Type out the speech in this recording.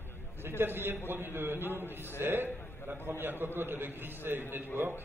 C'est le quatrième produit de Ninon Grisset, la première cocotte de Grisset, une network.